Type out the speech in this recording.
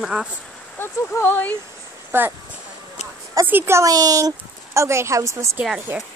Off. That's okay. But let's keep going. Oh great, how are we supposed to get out of here?